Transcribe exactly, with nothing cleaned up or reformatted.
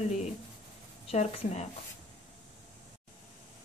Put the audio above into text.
اللي شاركت معكم.